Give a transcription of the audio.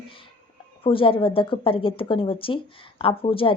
పూజారి వద్దకు పరిగెత్తుకొని వచ్చి ఆ పూజారి.